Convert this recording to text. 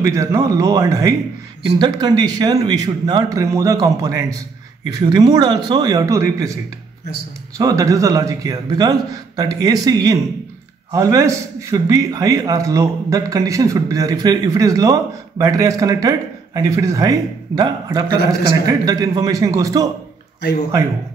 Be there, no, low and high. In that condition, we should not remove the components. If you remove also, you have to replace it. Yes, sir. So that is the logic here, because that AC in always should be high or low. That condition should be there. If it is low, battery has connected, and if it is high, the adapter has connected. That information goes to IO. IO.